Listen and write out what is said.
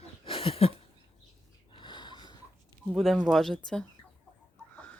Будемо важитися.